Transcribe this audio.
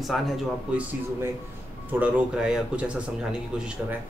इंसान है जो आपको इस चीज़ों में थोड़ा रोक रहा है या कुछ ऐसा समझाने की कोशिश कर रहा है?